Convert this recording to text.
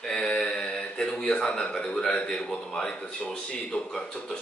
手ぬぐい屋さんなんかで売られていることもありでしょうし、どっかちょっとし